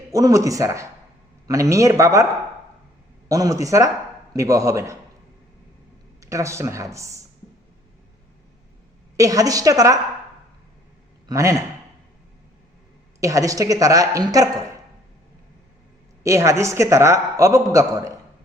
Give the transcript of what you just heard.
অনুমতি ছাড়া, মানে মেয়ের বাবার অনুমতি ছাড়া বিবাহ হবে না। এটা রাসূলের হাদিস। এই হাদিসটা তারা মানে না, এই হাদিসটাকে তারা ইনকার করে, এই হাদিসকে তারা অবজ্ঞা করে।